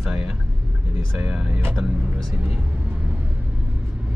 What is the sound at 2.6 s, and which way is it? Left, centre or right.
Vehicle, right.